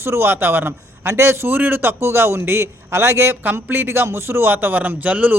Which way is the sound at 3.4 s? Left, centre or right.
Right.